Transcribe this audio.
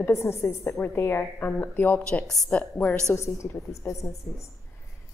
The businesses that were there and the objects that were associated with these businesses.